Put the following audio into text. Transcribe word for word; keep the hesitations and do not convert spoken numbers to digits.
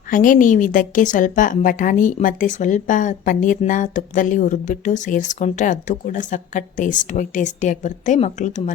ಹಾಗೆ ನೀವು ಇದಕ್ಕೆ ಸ್ವಲ್ಪ ಬಟಾಣಿ ಮತ್ತು ಸ್ವಲ್ಪ ಪನ್ನೀರನ್ನ ತುಪ್ಪದಲ್ಲಿ ಹುರಿದ್ಬಿಟ್ಟು ಸೇರಿಸ್ಕೊಂಡ್ರೆ ಅದು ಕೂಡ ಸಖತ್ ಟೇಸ್ಟ್ ಟೇಸ್ಟಿಯಾಗಿ ಬರುತ್ತೆ. ಮಕ್ಕಳು ತುಂಬಾ.